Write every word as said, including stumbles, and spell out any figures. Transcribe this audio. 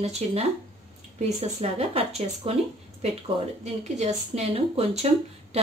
చిన్న చిన్న పీసెస్ లాగా కట్ చేసుకొని పెట్టుకోవాలి. దీనికి జస్ట్ నేను కొంచెం.